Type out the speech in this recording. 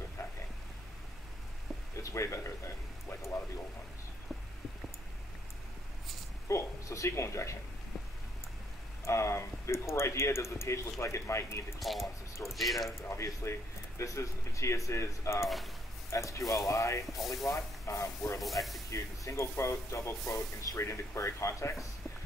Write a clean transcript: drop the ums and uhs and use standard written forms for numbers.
Hacking. It's way better than like a lot of the old ones. Cool, so SQL injection. The core idea, does the page look like it might need to call on some stored data? Obviously. This is Matthias's SQLI polyglot, where it'll execute in single quote, double quote, and straight into query context.